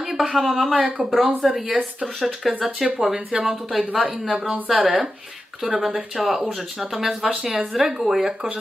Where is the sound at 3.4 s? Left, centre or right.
Centre.